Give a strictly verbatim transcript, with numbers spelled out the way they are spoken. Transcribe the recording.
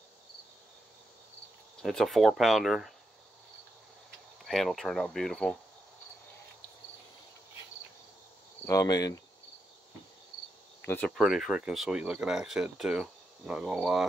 It's a four pounder. Handle turned out beautiful. I mean, that's a pretty freaking sweet looking axe head too. I'm not gonna lie.